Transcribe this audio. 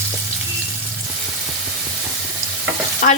(no speech)